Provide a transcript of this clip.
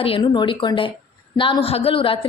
ನೋಡಿಕೊಂಡೆ. ನಾನು ಹಗಲು ರಾತ್ರಿ.